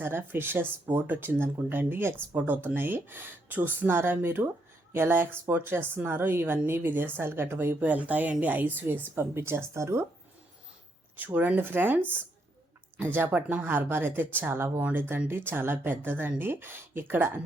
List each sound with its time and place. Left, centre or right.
0.0 s a woman's voice: right
11.2 s a woman's voice: right